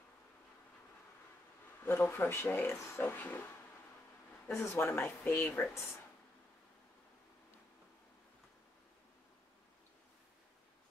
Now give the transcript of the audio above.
Little crochet is so cute. This is one of my favorites.